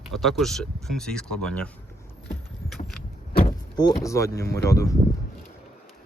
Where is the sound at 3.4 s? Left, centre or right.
Centre.